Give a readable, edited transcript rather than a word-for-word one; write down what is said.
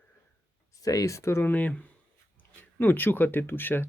З цієї сторони. Ну, чухати тут ще.